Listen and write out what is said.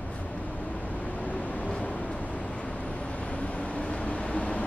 (no speech)